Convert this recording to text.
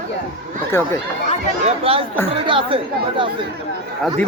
ওকে, ওকে। Prize তো আছে, আছে।